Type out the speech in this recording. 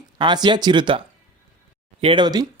Asia చిరుత. ఏడవది,